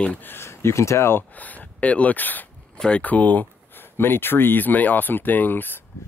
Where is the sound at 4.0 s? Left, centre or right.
Left.